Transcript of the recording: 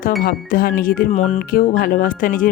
ভাবতে হয়, নিজেদের মনকেও ভালোবাসতে হয়, নিজের।